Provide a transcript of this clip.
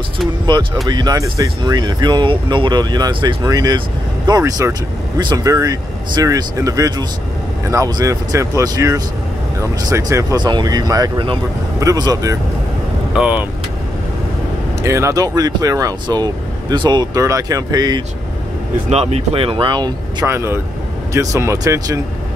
Too much of a United States Marine. And if you don't know what a United States Marine is, go research it. We some very serious individuals, and I was in for 10 plus years. And I'm gonna just say 10 plus. I don't want to give you my accurate number, but it was up there. And I don't really play around. So this whole Third Eye Cam page is not me playing around, trying to get some attention.